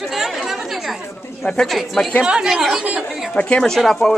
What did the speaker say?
My camera shut off while we